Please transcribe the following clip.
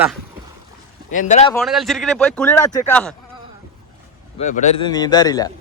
എന്താടാ ഫോൺ കളിച്ചിരിക്കണേ? പോയി കുളിടാ ചെക്കാ. ഇവിടെ ഒരു നീന്താറില്ല.